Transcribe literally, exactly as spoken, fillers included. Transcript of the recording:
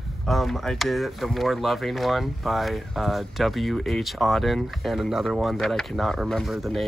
Um, I did The More Loving One by uh, W H Auden and another one that I cannot remember the name.